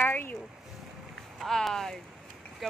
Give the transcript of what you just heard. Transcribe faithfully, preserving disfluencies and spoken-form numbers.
Are you? Uh,